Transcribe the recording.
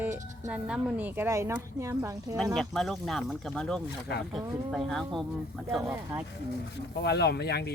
นั่นน้ำมันนี่ก็ได้เนาะยามบางเทื่อ มันอยากมาลงน้ำมันก็มาลงแล้วก็มันก็ขึ้นไปหาโฮมมันก็ออกหากิน เพราะว่าล้อมมาอย่างดี